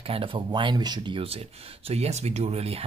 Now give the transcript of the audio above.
Kind of a wine we should use it. So yes, we do really